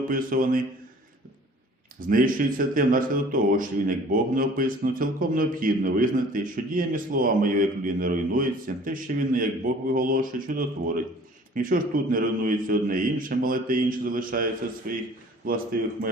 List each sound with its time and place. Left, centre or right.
0.1 s a man's voice: right
2.0 s a man's voice: right